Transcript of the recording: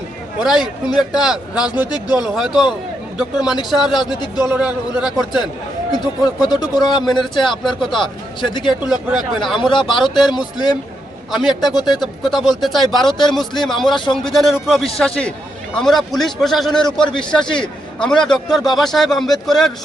ওরাই কোনো একটা রাজনৈতিক দল, হয়তো ডক্টর মানিক সাহার রাজনৈতিক দল ওনারা করছেন, কিন্তু কতটুকু ওরা মেনেছে আপনার কথা, সেদিকে একটু লক্ষ্য রাখবেন। আমরা ভারতের মুসলিম, আমি একটা কথা বলতে চাই, ভারতের মুসলিম আমরা সংবিধানের উপর বিশ্বাসী, আমরা পুলিশ প্রশাসনের উপর বিশ্বাসী, আমরা ডক্টর বাবা সাহেব আম্বেদকরের।